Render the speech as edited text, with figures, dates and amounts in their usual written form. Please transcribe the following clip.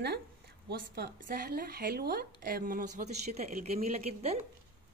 وصفة سهلة حلوة من وصفات الشتاء الجميلة جدا.